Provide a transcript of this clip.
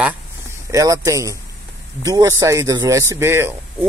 Ela tem duas saídas USB,